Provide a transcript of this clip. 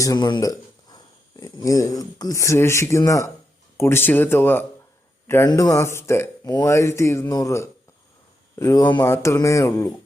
ആവശ്യമുണ്ട്. ശേഷിക്കുന്ന കുടിശ്ശിക തുക 2 മാസത്തെ 3200 രൂപ മാത്രമേ ഉള്ളൂ.